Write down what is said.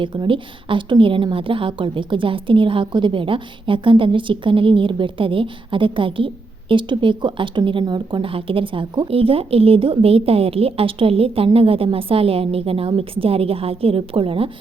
ನೋಡಿ, ಅಷ್ಟು ನೀರನ್ನು ಮಾತ್ರ ಹಾಕ್ಕೊಳ್ಬೇಕು. ಜಾಸ್ತಿ ನೀರು ಹಾಕೋದು ಬೇಡ, ಯಾಕಂತಂದರೆ ಚಿಕನಲ್ಲಿ ನೀರು ಬಿಡ್ತದೆ. ಅದಕ್ಕಾಗಿ ಎಷ್ಟು ಬೇಕೋ ಅಷ್ಟು ನೀರನ್ನು ನೋಡಿಕೊಂಡು ಹಾಕಿದರೆ ಸಾಕು. ಈಗ ಇಲ್ಲಿದು ಬೇಯ್ತಾ ಇರಲಿ. ಅಷ್ಟರಲ್ಲಿ ತಣ್ಣಗಾದ ಮಸಾಲೆಯನ್ನು ಈಗ ನಾವು ಮಿಕ್ಸ್ ಜಾರಿಗೆ ಹಾಕಿ ರುಬ್ಕೊಳ್ಳೋಣ.